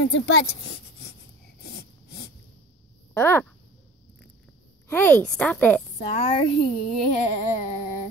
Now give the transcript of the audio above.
But Hey, stop it. Sorry.